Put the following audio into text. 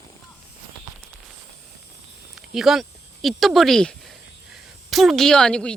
이건 이또보리 풀기어 아니고.